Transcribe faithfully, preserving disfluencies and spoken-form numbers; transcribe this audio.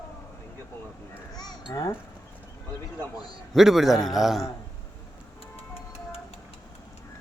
எங்கே போங்க அப்படின்னாரு. ஆ. முதல்ல வீட்டுக்கு தான் போனேன். வீடு போயிட்டு தரீங்களா?